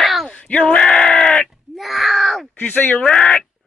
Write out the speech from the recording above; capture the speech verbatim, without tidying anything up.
No. You're right! No. Can you say you're right?